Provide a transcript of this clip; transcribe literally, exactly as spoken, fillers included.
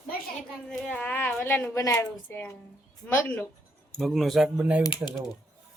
હા, ઓલાનું બનાવ્યું છે, મગનું. મગનું શાક બનાવ્યું છે, જુઓ.